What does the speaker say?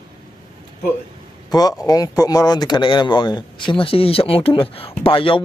Bok. Bok, wong bok moro diganek ngene wonge. Si masih iso mudun, Mas. Payah.